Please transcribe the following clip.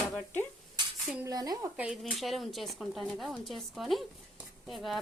కాబట్టి సిమ్లోనే ఒక 5 నిమిషాలు ఉంచేసుకుంటాను. ఇక ఉంచేసుకొని ఇక.